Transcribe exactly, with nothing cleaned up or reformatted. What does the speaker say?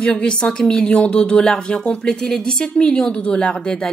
cinq millions de dollars vient compléter les dix-sept millions de dollars d'aide.